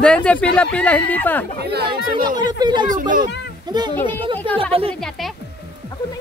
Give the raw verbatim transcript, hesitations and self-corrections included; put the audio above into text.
Hindi, hindi, pila, pila, hindi pa. Pila, pila, pila, yung balik. Hindi, hindi, pila, balik. Ako na.